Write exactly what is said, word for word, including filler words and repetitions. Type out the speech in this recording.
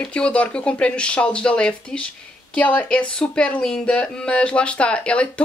Que eu adoro, que eu comprei nos saldos da Lefties, que ela é super linda, mas lá está, ela é tão